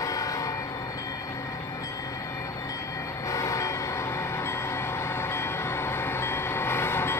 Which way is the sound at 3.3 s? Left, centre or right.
Left.